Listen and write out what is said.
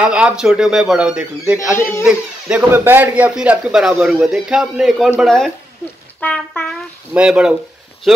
आप छोटे हो, मैं बड़ा हूँ, देख लो, देख, अच्छा, देखो मैं बैठ गया फिर आपके बराबर हुआ। देखा आपने कौन बड़ा है? पापा। मैं बड़ा हूँ।